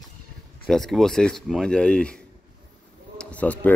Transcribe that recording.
Peço que vocês mandem aí suas perguntas.